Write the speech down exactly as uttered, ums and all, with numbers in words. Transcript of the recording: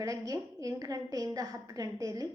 ಬೆಳಗ್ಗೆ ಎಂಟು ಗಂಟೆಯಿಂದ ಹತ್ತು ಗಂಟೆಯಲ್ಲಿ.